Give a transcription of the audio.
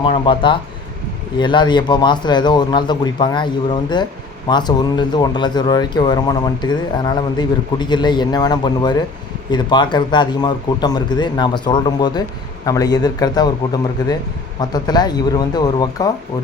வருமானம் பார்த்தா எல்லாரும் எப்போ மாதத்துல ஏதோ ஒரு நாள் தான் குடிப்பாங்க. இவர் வந்து மாதம் 1லேருந்து 1.5 லட்சம் ரூபா வரைக்கும் வருமானம் வந்துட்டுக்குது. அதனால் வந்து இவர் குடிக்கிறதுல என்ன வேணால் பண்ணுவார். இது பார்க்கறதுக்கு தான் அதிகமாக ஒரு கூட்டம் இருக்குது. நாம் சொல்லும் போது நம்மளை எதிர்க்கிறதா ஒரு கூட்டம் இருக்குது. மொத்தத்தில் இவர் வந்து ஒரு பக்கம் ஒரு.